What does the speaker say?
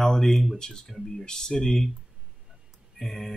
Which is going to be your city, and